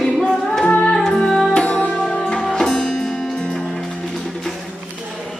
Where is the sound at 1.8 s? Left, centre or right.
Left.